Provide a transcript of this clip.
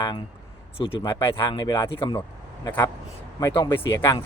างสู่จุดหมายปลายทางในเวลาที่กำหนดนะครับ ไม่ต้องไปเสียกลาง